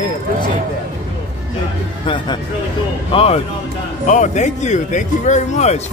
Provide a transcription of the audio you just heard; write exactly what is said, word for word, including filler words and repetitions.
Hey, appreciate that. Thank you. It's really cool. Oh, all the time. Oh, thank you. Thank you very much.